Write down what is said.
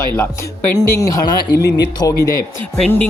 ಇಲ್ಲ. ಪೆಂಡಿಂಗ್ ಹಣ ಇಲ್ಲಿ ನಿಂತು ಹೋಗಿದೆ. ಪೆಂಡಿಂಗ್.